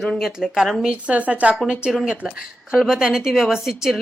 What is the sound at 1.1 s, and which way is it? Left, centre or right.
Speech, centre.